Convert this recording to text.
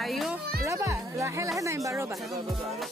আইঅ, ৰ'বা, লাহে লাহে নামিবা, ৰ'বা।